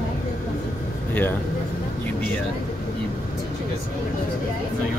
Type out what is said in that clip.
Yeah. You'd be at you. No, you.